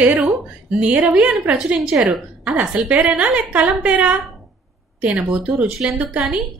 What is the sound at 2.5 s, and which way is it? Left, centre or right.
A woman's voice, centre.